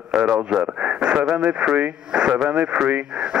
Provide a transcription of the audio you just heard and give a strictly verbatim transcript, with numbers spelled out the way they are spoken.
Roger. seventy-three, seventy-three.